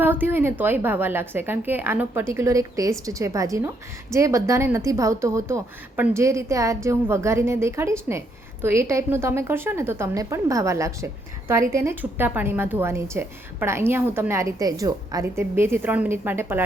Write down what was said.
ભાવતી હોય ને તોય ભાવવા લાગશે, કારણ કે આનો પર્ટિક્યુલર એક ટેસ્ટ છે ભાજીનો, જે બધાને નથી ભાવતો હોતો. પણ જે રીતે આજે હું વઘારીને દેખાડીશ ને, તો એ ટાઈપનું તમે કરશો ને તો તમને પણ ભાવવા લાગશે. તો આ રીતે એને છૂટા પાણીમાં ધોવાની છે. પણ અહીંયા હું તમને આ રીતે જો આ રીતે 2થી 3 મિનિટ માટે પલાળી.